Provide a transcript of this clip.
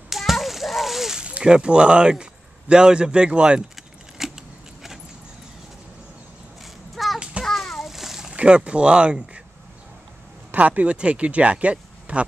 Kerplunk. That was a big one. Kerplunk. Poppy will take your jacket.